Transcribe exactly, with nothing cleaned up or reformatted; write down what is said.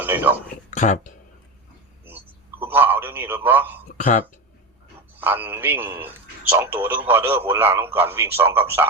เลยดอก ครับ คุณพ่อเอาเดี๋ยวนี้รถบ่ ครับ อันวิ่งสองตัวเด้อคุณพ่อเด้อบนล่างน้ำกันวิ่งสองกับสาม